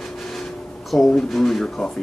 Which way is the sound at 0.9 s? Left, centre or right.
Centre.